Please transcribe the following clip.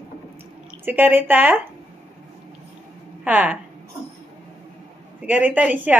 疲れた？はあ。疲れたでしょ。